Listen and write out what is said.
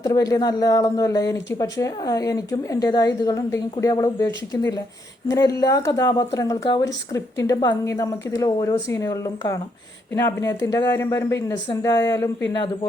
അത്ര വലിയ നല്ല ആളൊന്നുമല്ല എനിക്ക്, പക്ഷേ എനിക്കും എന്റേതായ ഇതുകളുണ്ടെങ്കിൽ കൂടി അവളെ ഉപേക്ഷിക്കുന്നില്ല. ഇങ്ങനെ എല്ലാ കഥാപാത്രങ്ങൾക്കും ആ ഒരു സ്ക്രിപ്റ്റിന്റെ ഭംഗി നമുക്കിതിൽ ഓരോ സീനുകളിലും കാണാം. പിന്നെ അഭിനയത്തിന്റെ കാര്യം വരുമ്പോൾ ഇന്നസെന്റ് ആയാലും പിന്നെ അതുപോലെ.